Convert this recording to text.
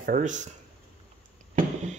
First.